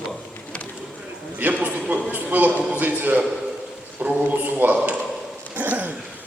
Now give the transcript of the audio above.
Поступила пропозиція проголосувати.